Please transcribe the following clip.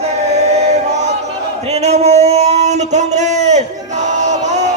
Trinamool Congress.